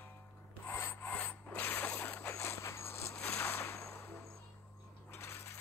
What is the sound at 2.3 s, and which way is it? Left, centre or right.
Dog, left.